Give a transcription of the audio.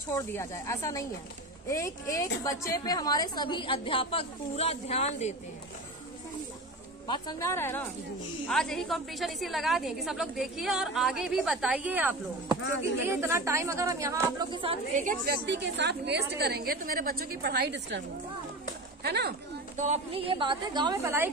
छोड़ दिया जाए, ऐसा नहीं है। एक एक बच्चे पे हमारे सभी अध्यापक पूरा ध्यान देते हैं। बात समझ में आ रहा है ना? आज यही कंपटीशन इसी लगा दिए कि सब लोग देखिए और आगे भी बताइए आप लोग, क्योंकि ये इतना टाइम अगर हम यहाँ आप लोग के साथ एक एक व्यक्ति के साथ वेस्ट करेंगे तो मेरे बच्चों की पढ़ाई डिस्टर्ब होगी, है ना? तो अपनी ये बातें गाँव में फैलाई।